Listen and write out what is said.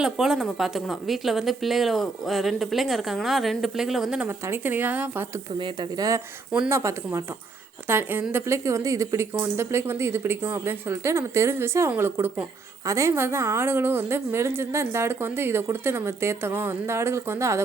போல் நம்ம பார்த்துக்கணும். வீட்டில் வந்து பிள்ளைகளை, ரெண்டு பிள்ளைங்க இருக்காங்கன்னா ரெண்டு பிள்ளைகளை வந்து நம்ம தனித்தனியாக தான் பார்த்துப்போமே தவிர ஒன்றா பார்த்துக்க மாட்டோம். இந்த பிள்ளைக்கு வந்து இது பிடிக்கும், இந்த பிள்ளைக்கு வந்து இது பிடிக்கும் அப்படின்னு சொல்லிட்டு நம்ம தெரிஞ்சு வச்சு அவங்களுக்கு கொடுப்போம். அதே மாதிரி தான் ஆடுகளும் வந்து மெலிஞ்சிருந்தால் இந்த ஆடுக்கு வந்து இதை கொடுத்து நம்ம தேற்றணும், இந்த ஆடுகளுக்கு வந்து அதை.